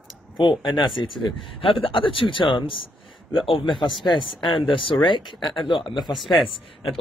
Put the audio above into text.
For a Nazir to do. However, the other two terms of Mefaspes and Sorek, Mefaspes and